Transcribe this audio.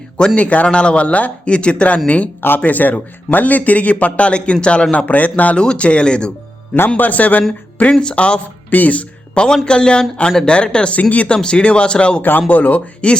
కొన్ని కారణాల వల్ల ఈ చిత్రాన్ని ఆపేశారు. మళ్ళీ తిరిగి పట్టాలెక్కించాలన్న ప్రయత్నాలు చేయలేదు. Number 7, Prince of Peace. Pawan Kalyan and director Singeetam Srinivasarao కాంబోలో ఈ